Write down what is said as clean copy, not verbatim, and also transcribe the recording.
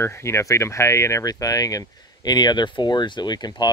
You know, feed them hay and everything, and any other forage that we can possibly.